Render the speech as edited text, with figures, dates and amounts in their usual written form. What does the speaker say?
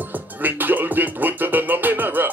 Make y'all get wetter than a mineral.